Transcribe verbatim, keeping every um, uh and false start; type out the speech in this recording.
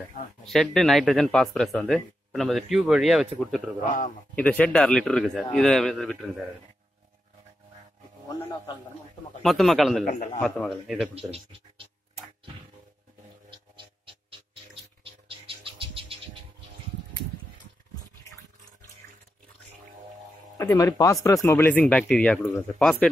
Shed nitrogen phosphorus வந்து இப்போ நம்ம டியூப் வழியாக வச்சு கொடுத்துட்ருக்குறோம். இது ஷெட் அரை லிட்டர் இருக்குது சார். இதை இதை விட்டுருங்க சார். மொத்தமாக கலந்துடலாம், மொத்தமாக கலந்து இதை கொடுத்துருங்க சார். அதே மாதிரி phosphorus mobilising bacteria கொடுக்குறோம் சார். பாஸ்பேட்.